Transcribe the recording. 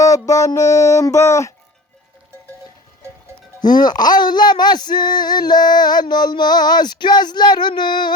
Banım ba. Ağlamasıyla olmaz gözlerini.